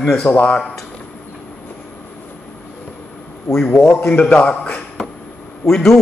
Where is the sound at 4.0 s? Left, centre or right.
Left.